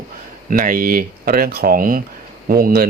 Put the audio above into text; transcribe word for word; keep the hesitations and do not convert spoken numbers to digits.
ในเรื่องของ วงเงิน